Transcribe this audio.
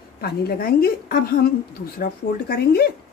पानी लगाएंगे। अब हम दूसरा फोल्ड करेंगे।